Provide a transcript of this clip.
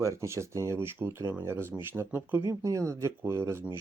В верхній частині ручки утримання розміщена кнопка вімкнення, над якою розміщена.